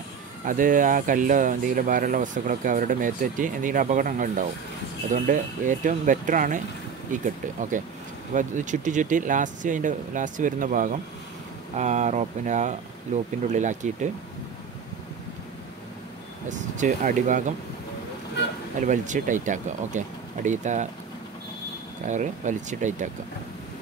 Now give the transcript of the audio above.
അത് ആ കല്ലോ എന്തെങ്കിലും ഭാരമുള്ള വസ്തുക്കളൊക്കെ അവരുടെ മേത്തെറ്റി എന്തെങ്കിലും അപകടങ്ങളുണ്ടാവും. അതുകൊണ്ട് ഏറ്റവും ബെറ്ററാണ് ഈ കെട്ട്. ഓക്കെ, അപ്പോൾ അത് ചുറ്റി ചുറ്റി ലാസ്റ്റ് അതിന്റെ ലാസ്റ്റ് വരുന്ന ഭാഗം ആ റോപ്പിന്റെ ആ ലൂപ്പിന്റെ ഉള്ളിലാക്കിയിട്ട് ജസ്റ്റ് അടിഭാഗം അതിൽ വലിച്ച് ടൈറ്റാക്കുക. ഓക്കെ, അടിയത്തെ കയറ് വലിച്ച് ടൈറ്റാക്കുക.